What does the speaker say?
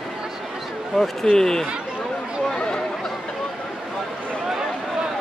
Ух ты!